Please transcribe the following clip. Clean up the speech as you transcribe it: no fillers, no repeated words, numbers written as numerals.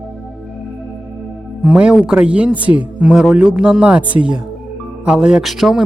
Ми, українці, миролюбна нація. Але якщо ми